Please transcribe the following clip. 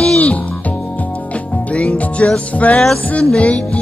Things just fascinate.